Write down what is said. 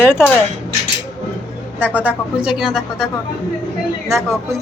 বেরোতে হবে। দেখো দেখো খুলছে কিনা, দেখো দেখো দেখো খুলছে।